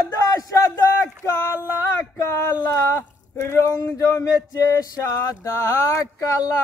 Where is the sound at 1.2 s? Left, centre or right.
Left.